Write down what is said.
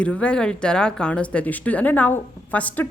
ಇರುವೆಗಳ ಥರ ಕಾಣಿಸ್ತಾ ಇತ್ತು. ಇಷ್ಟು ಅಂದರೆ ನಾವು ಫಸ್ಟ್.